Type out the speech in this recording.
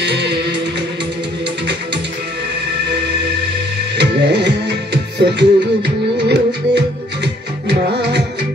රෑ සොඳුරු මූණේ මා.